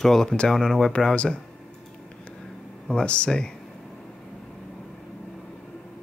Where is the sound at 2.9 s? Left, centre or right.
Centre.